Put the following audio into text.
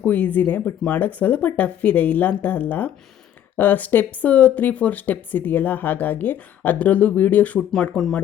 ಈಸಿನೇ, but ಮಾಡೋಕ್ಕೆ ಸ್ವಲ್ಪ tough ಇದೆ, ಇಲ್ಲ ಅಂತ ಅಲ್ಲ. ಸ್ಟೆಪ್ಸ್ 3-4 ಸ್ಟೆಪ್ಸ್ ಇದೆಯಲ್ಲ, ಹಾಗಾಗಿ ಅದರಲ್ಲೂ ವೀಡಿಯೋ ಶೂಟ್ ಮಾಡ್ಕೊಂಡು.